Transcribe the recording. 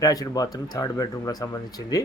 Attached bathroom third బెడ్రూమ్లో సంబంధించింది.